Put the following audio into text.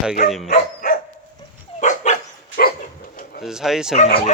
타결입니다. 그래서 사회성이 아주.